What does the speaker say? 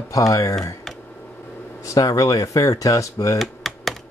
Up higher. It's not really a fair test, but